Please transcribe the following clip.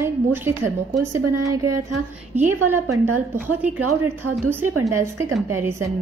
Mostly thermocol से बनाया गया था। ये वाला पंडाल बहुत ही क्राउडेड था दूसरे पंडाल्स के कंपैरिजन।